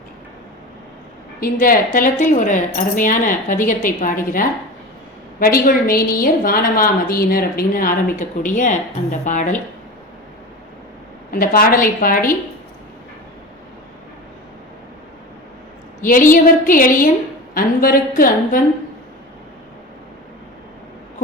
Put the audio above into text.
இந்த தலத்தில் ஒரு அருமையான பதிகத்தை பாடுகிறார். வடிகொள் மேனியர் வானமா மதியினர் அப்படின்னு ஆரம்பிக்கக்கூடிய அந்த பாடல். அந்த பாடலை பாடி, எளியவர்க்கு எளியன் அன்பருக்கு அன்பன்.